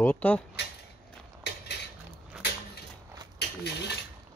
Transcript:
Ворота.